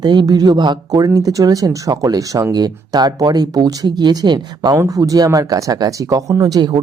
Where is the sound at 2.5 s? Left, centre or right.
Right.